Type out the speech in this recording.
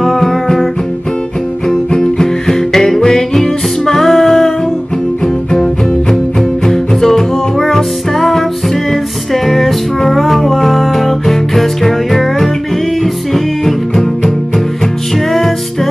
And when you smile, the whole world stops and stares for a while. 'Cause girl, you're amazing, just the